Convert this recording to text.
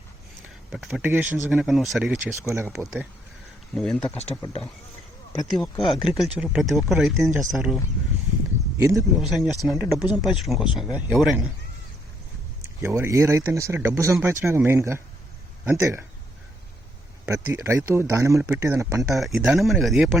But fertigations కనుక నువ్వు సరిగా చేసుకోలేకపోతే నువ్వు ఎంత కష్టపడ్డావు. ప్రతి ఒక్క అగ్రికల్చర్, ప్రతి ఒక్క రైతు ఏం చేస్తారు? ఎందుకు వ్యవసాయం చేస్తున్నా అంటే డబ్బు సంపాదించడం కోసమేగా. ఎవరైనా, ఏ రైతైనా సరే డబ్బు సంపాదించడానికి మెయిన్గా, అంతేగా. ప్రతి రైతు దానిమ్మలు పెట్టి ఏదైనా పంట, ఈ దానిమ్మనే కాదు ఏ పంట.